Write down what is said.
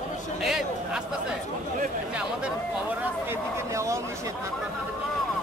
এই আস্তে আস্তে আমাদের কভার এদিকে নেওয়াও নিষেধ।